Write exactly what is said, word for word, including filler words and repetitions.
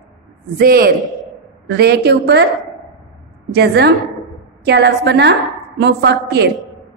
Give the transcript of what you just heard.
ज़ेर, रे के ऊपर जज़म, क्या लफ्ज़ बना? मुफक्किर।